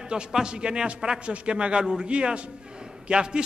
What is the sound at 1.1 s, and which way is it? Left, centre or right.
A man's voice, right.